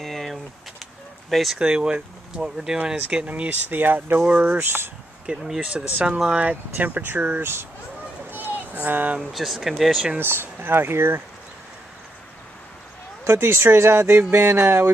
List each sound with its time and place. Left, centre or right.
0.0 s a sound: centre
1.3 s speech: centre
1.6 s speech: centre
3.3 s speech: right
3.6 s speech: right
4.3 s speech: right
4.6 s speech: right
5.2 s speech: centre
6.3 s speech: right
8.3 s a sound: right
9.3 s speech: centre
10.1 s speech: right
13.2 s speech: right